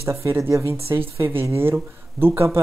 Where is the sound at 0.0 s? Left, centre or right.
Right.